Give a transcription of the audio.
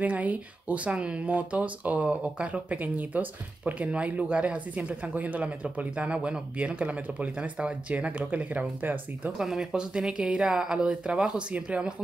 Ahí usan motos o carros pequeñitos porque no hay lugares así, siempre están cogiendo la metropolitana. Bueno, vieron que la metropolitana estaba llena, creo que les grabé un pedacito. Cuando mi esposo tiene que ir a lo del trabajo, siempre vamos con